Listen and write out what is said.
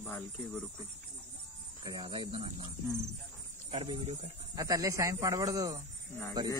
ಭಾಲ್ಕಿ ಗುರುಕುಲ್. ಅದ ಇದ್ದ. ಅತ್ತ ಅಲ್ಲೇ ಸೈನ್ ಮಾಡಬಾರ್ದು.